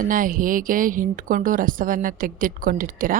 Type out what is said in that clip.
ಹೇಗೆ ಹಿಂಡ್ಕೊಂಡು ರಸವನ್ನು ತೆಗೆದಿಟ್ಕೊಂಡಿರ್ತೀರ.